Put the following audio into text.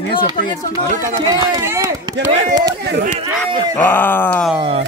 Ah.